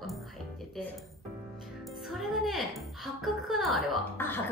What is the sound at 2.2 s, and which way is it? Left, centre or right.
A woman's voice, centre.